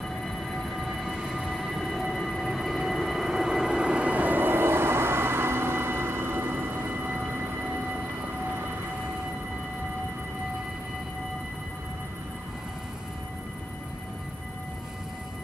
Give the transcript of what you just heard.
(no speech)